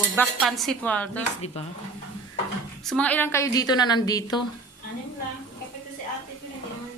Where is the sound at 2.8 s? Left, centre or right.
Centre.